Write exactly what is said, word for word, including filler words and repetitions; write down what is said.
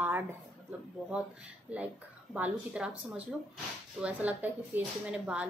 Hard है, मतलब बहुत लाइक बालू की तरह आप समझ लो। तो ऐसा लगता है कि फेस पे मैंने बालू।